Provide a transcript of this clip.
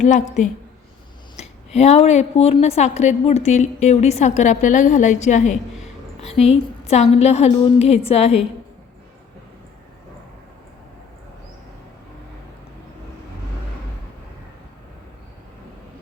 लागते. हे आवळे पूर्ण साखरेत बुडतील एवढी साखर आपल्याला घालायची आहे आणि चांगलं हलवून घ्यायचं आहे.